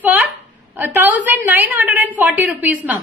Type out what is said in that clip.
For 1940 rupees, ma'am.